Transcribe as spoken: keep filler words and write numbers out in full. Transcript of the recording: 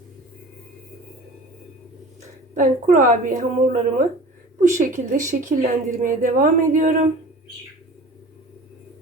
Ben kurabiye hamurlarımı bu şekilde şekillendirmeye devam ediyorum.